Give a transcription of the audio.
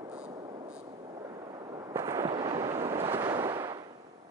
(no speech)